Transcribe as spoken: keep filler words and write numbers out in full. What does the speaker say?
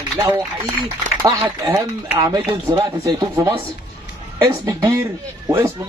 لا هو حقيقي أحد اهم أعمدة زراعة الزيتون في مصر، اسم كبير واسم.